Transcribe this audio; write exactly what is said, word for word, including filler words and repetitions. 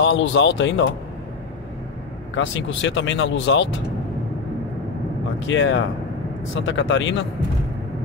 Uma luz alta ainda, ó. K cinco C também na luz alta. Aqui é Santa Catarina.